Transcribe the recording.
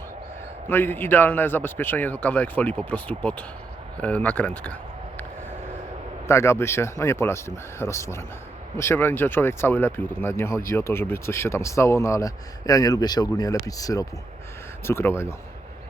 No i idealne zabezpieczenie to kawałek folii po prostu pod nakrętkę. Tak, aby się no nie polać tym roztworem. Bo się będzie człowiek cały lepił, to nawet nie chodzi o to, żeby coś się tam stało, no ale ja nie lubię się ogólnie lepić z syropu cukrowego.